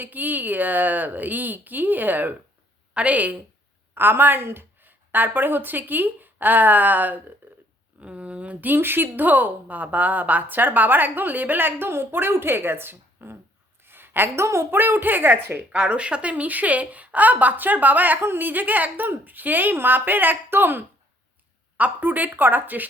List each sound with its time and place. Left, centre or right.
0.0 s a woman's voice: right
2.9 s a woman's voice: right
3.9 s a woman's voice: right
7.4 s a sound: right
8.0 s speech: right
8.6 s a woman's voice: right
13.8 s a sound: right
14.3 s a woman's voice: right
14.7 s speech: right
15.8 s a woman's voice: right
18.2 s a woman's voice: right
21.8 s a woman's voice: right